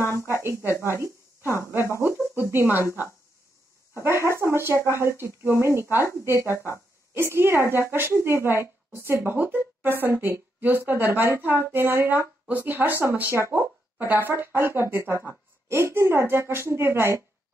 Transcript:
नाम का एक दरबारी था। वह बहुत बुद्धिमान था। वह हर समस्या का हल चुटकियों में निकाल देता था। इसलिए राजा कृष्णदेव राय उससे बहुत प्रसन्न थे। जो उसका दरबारी था तेनालीराम, उसकी हर समस्या को फटाफट हल कर देता था। एक दिन राजा कृष्णदेव राय।